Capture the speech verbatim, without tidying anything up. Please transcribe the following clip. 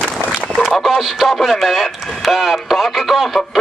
I've got to stop in a minute, um, but I could go on for.